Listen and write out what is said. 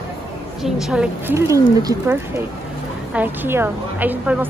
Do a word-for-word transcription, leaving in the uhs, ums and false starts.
Gente, olha que lindo, que perfeito. Aí aqui, ó, a gente pode mostrar.